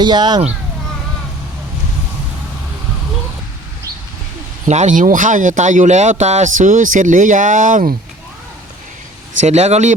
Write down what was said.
รือยัง หลานหิวข้าวจะตายอยู่แล้ว ตาซื้อเสร็จหรือยัง เสร็จแล้วก็รีบ